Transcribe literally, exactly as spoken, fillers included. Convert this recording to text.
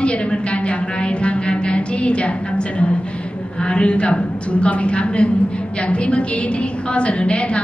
ที่จะดำเนินการอย่างไรทางงานการที่จะนำเสนอ หารือกับศูนย์คอมอีกครั้งหนึ่งอย่างที่เมื่อกี้ที่ข้อเสนอแนะทาง